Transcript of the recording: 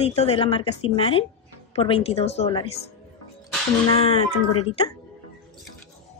De la marca Steve Madden por $22. Como una cangurerita.